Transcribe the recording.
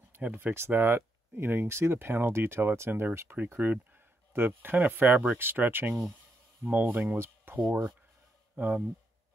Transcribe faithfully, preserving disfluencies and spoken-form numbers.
Had to fix that. You know, you can see the panel detail that's in there is pretty crude. The kind of fabric stretching molding was poor. Um,